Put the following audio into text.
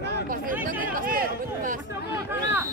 Pues el toque pastel, más.